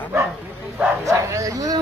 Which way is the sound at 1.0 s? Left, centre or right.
Right.